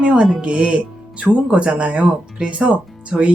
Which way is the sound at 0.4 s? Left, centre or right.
Right.